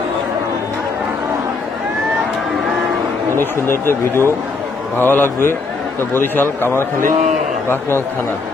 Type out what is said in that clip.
অনেক সুন্দর একটা ভিডিও, ভালো লাগবে। তো বরিশাল কামারখালী বাকেরগঞ্জ থানা।